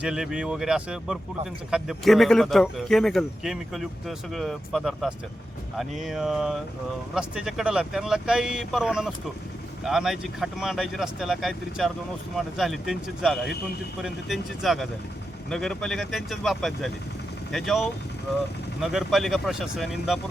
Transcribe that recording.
जलेबी वगैरे असं भरपूर त्यांचं खाद्य केमिकल युक्त, केमिकल. केमिकलयुक्त सगळं पदार्थ असतात. आणि रस्त्याच्या कडेला त्यांना काही परवाना नसतो. आणायची खाट मांडायची रस्त्याला, काहीतरी चार दोन वस्तू मांडायची झाली, त्यांचीच जागा. इथून तिथपर्यंत त्यांचीच जागा झाली. नगरपालिका त्यांच्याच बापात झाली. ह्याच्यावर नगरपालिका प्रशासन, इंदापूर.